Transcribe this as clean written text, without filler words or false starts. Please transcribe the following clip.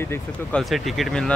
देख सकते हो कल से टिकट मिलना।